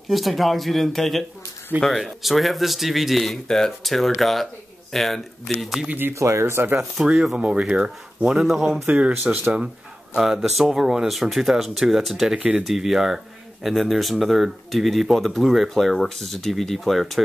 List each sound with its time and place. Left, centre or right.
0.1 s speech: centre
5.9 s speech: right
6.1 s speech: right
7.0 s speech: centre
8.3 s speech: centre
8.8 s speech: right
9.1 s speech: right
10.1 s speech: centre
12.4 s speech: right
12.6 s speech: centre